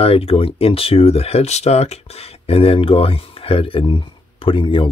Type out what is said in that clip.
Going into the headstock, and then going ahead and putting, you know,